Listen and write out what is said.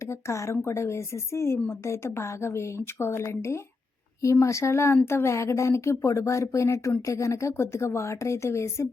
కారం కూడా వేసేసి ముద్ద అయితే బాగా వేయించుకోవాలండి. ఈ మసాలా అంతా వేగడానికి పొడిబారిపోయినట్టు ఉంటే కనుక కొద్దిగా వాటర్ అయితే వేసి.